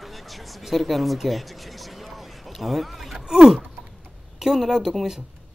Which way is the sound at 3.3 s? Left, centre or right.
Centre.